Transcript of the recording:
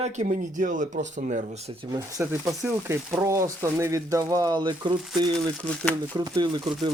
Мені делали просто нерви з этой посилкою, просто не віддавали, крутили, крутили, крутили, крутили.